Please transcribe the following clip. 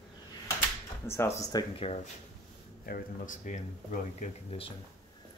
This house is taken care of. Everything looks to be in really good condition.